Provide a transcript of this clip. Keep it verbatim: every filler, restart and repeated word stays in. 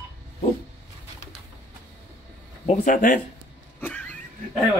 Oh. What was that then? Anyway.